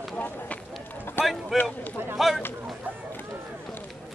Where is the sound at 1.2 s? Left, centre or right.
Left.